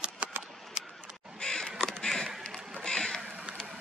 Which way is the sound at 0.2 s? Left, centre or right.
Right.